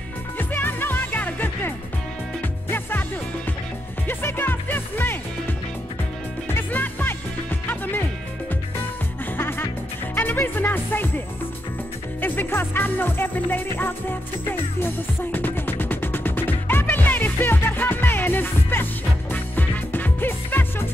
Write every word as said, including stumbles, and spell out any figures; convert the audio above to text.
You see, I know I got a good thing. Yes, I do. You see, girls, this man is not like other men. And the reason I say this is because I know every lady out there today feels the same thing. Every lady feels that her man is special. He's special.